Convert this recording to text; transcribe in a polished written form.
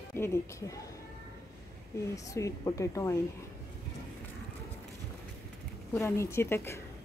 ये देखिए, ये sweet potato wine है, पूरा नीचे तक।